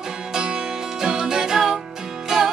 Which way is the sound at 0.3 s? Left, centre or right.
Right.